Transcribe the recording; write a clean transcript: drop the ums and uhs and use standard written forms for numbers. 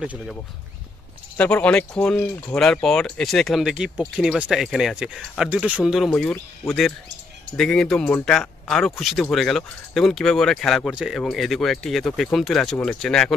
চলে যাব। তারপর অনেকক্ষণ ঘোরার পর এসে দেখলাম দেখি পক্ষী নিবাসটা এখানে আছে, আর দুটো সুন্দর ময়ূর, ওদের দেখে কিন্তু মনটা আরও খুশিতে ভরে গেল। দেখুন কীভাবে ওরা খেলা করছে। এবং এদিকেও একটি ইয়ে তো পেখম তুলে আছে মনে হচ্ছে না, এখন।